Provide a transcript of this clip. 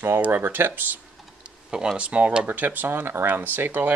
Small rubber tips. Put one of the small rubber tips on around the sacral